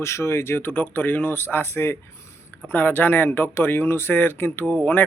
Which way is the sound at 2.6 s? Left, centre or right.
Left.